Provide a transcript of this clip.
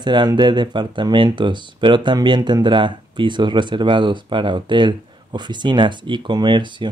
Serán de departamentos, pero también tendrá pisos reservados para hotel, oficinas y comercio.